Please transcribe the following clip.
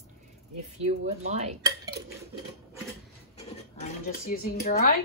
if you would like. I'm just using dry.